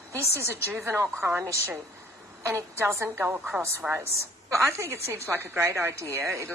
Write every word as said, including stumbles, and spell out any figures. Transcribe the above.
This is a juvenile crime issue and it doesn't go across race. Well, I think it seems like a great idea. It'll